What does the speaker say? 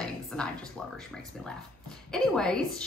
Things, and I just love her. She makes me laugh. Anyways,